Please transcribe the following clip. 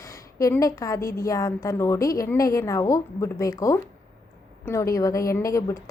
ಎಣ್ಣೆ ಕಾದಿದೆಯಾ ಅಂತ ನೋಡಿ ಎಣ್ಣೆಗೆ ನಾವು ಬಿಡಬೇಕು. ನೋಡಿ, ಇವಾಗ ಎಣ್ಣೆಗೆ ಬಿಡ್ತಾ.